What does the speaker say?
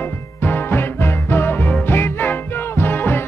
Can't let go. Can't let go.